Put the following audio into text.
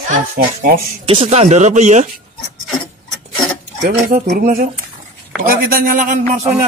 Ngos ngos ngos. Ki standar apa ya? Ya wis durung Mas. Oke, kita nyalakan marsonya.